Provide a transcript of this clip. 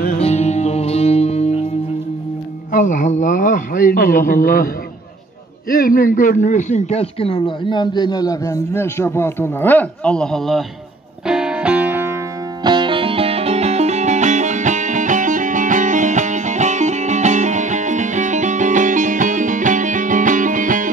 Allah Allah, hayırlı Allah Allah. İlmin görünüyorsun keskin ola. İmam Zeynel Efendim'e şefaat ola. He? Allah Allah.